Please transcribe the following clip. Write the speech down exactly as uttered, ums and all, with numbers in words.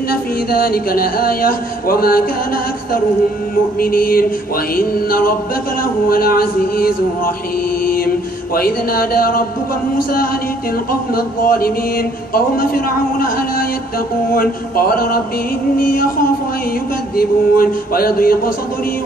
في ذلك لآية وما كان أكثرهم مؤمنين وإن ربك لهو العزيز الرحيم. وإذ نادى ربك موسى أن ائت القوم الظالمين قوم فرعون ألا يتقون قال رب إني أخاف أن يكذبون ويضيق صدري.